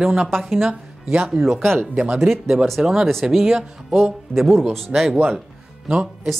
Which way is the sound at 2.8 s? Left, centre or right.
Centre.